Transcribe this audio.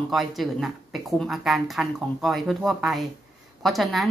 กอยจืดน่ะไปคุมอาการคันของกอยทั่วๆไป เพราะฉะนั้น